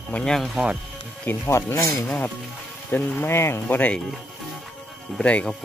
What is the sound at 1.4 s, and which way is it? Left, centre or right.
Speech, left.